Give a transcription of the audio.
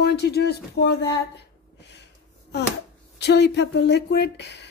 What I'm going to do is pour that chili pepper liquid.